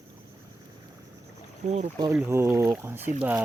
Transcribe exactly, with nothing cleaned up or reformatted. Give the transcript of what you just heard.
Puro foul hook. Si ba?